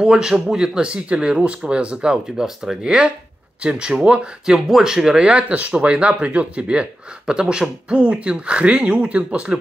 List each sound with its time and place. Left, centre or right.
0.0 s speech: centre